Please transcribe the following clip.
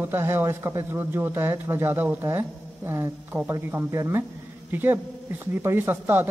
होता है और इसका प्रतिरोध जो होता है थोड़ा ज़्यादा होता है कॉपर के कंपेयर में, ठीक है, इसलिए पर ये सस्ता आता है।